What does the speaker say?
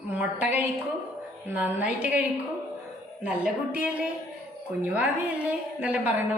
മുട്ട കഴിക്കൂ, നന്നായിട്ട് കഴിക്കൂ, നല്ല കുട്ടിയല്ലേ, കുഞ്ഞുവാവിയല്ലേ എന്നെല്ലാം പറയുന്ന.